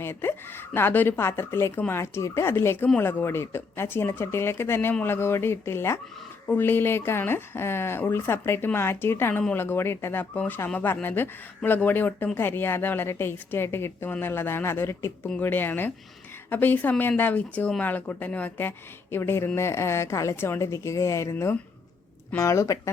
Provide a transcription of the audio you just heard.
സമയത്ത് അതൊരു പാത്രത്തിലേക്ക് മാറ്റിയിട്ട് അതിലേക്ക് മുളക് പൊടി ഇട്ടു. ആ ചീനച്ചട്ടിയിലേക്ക് തന്നെ മുളക് പൊടി ഇട്ടില്ല, ഉള്ളിയിലേക്കാണ്, ഉള്ളി സെപ്പറേറ്റ് മാറ്റിയിട്ടാണ് മുളക് പൊടി ഇട്ടത്. അപ്പോൾ ഷമ പറഞ്ഞത് മുളക് പൊടി ഒട്ടും കരിയാതെ വളരെ ടേസ്റ്റി ആയിട്ട് കിട്ടുമെന്നുള്ളതാണ്. അതൊരു ടിപ്പും കൂടിയാണ്. അപ്പോൾ ഈ സമയം എന്താ വിച്ചുവും മാളക്കുട്ടനും ഒക്കെ ഇവിടെ ഇരുന്ന് കളിച്ചുകൊണ്ടിരിക്കുകയായിരുന്നു. മാളു പെട്ടെന്ന്.